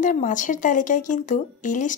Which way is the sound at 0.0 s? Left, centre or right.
Left.